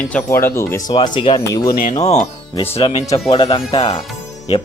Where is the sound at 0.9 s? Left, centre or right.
Left.